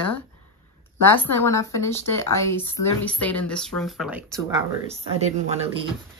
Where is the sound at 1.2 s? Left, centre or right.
Centre.